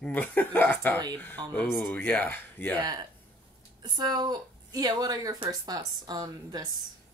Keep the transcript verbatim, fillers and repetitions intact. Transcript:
It was just delayed, almost. Oh, yeah, yeah. Yeah. So, yeah, what are your first thoughts on this?